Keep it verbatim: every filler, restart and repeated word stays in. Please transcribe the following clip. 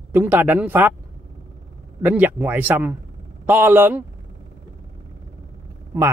Chúng ta đánh Pháp, đánh giặc ngoại xâm to lớn mà.